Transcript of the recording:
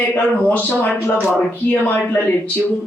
മോശമായിട്ടുള്ള വർഗീയമായിട്ടുള്ള ലക്ഷ്യവും.